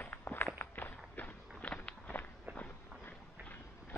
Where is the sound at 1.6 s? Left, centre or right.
Centre.